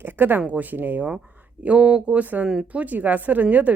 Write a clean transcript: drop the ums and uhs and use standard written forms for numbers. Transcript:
깨끗한 곳이네요. 요곳은 부지가 38.